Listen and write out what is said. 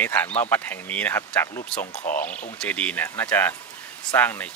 นิษฐานว่าวัดแห่งนี้นะครับ จากรูปทรงขององค์เจดีย์เนี่ยน่าจะสร้างใน